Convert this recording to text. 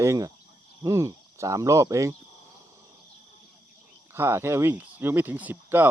เองอ่ะ สามรอบเอง ข้าแค่วิ่งยังไม่ถึง 19